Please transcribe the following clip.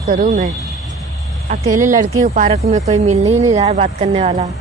करूँ मैं? अकेले लड़की हूँ, पार्क में कोई मिल ही नहीं रहा है बात करने वाला।